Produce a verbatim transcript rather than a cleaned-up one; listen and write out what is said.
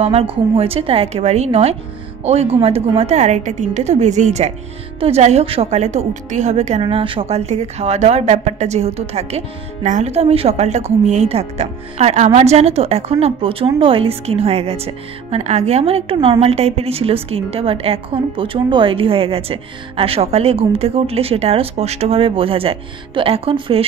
আমার ঘুম হয়েছে তা একেবারেই নয়, ওই ঘুমাতে ঘুমাতে আড়াইটা তিনটে তো বেজেই যায়। তো যাই হোক, সকালে তো উঠতেই হবে, কেননা সকাল থেকে খাওয়া দাওয়ার ব্যাপারটা যেহেতু থাকে, না হলে তো আমি সকালটা ঘুমিয়েই থাকতাম। আর আমার জানো তো এখন না প্রচণ্ড অয়েলি স্কিন হয়ে গেছে, মানে আগে আমার একটু নর্মাল টাইপেরই ছিল স্কিনটা, বাট এখন প্রচণ্ড অয়েলি হয়ে গেছে। আর সকালে ঘুম থেকে উঠলে সেটা আরও স্পষ্টভাবে বোঝা যায়। তো এখন ফ্রেশ।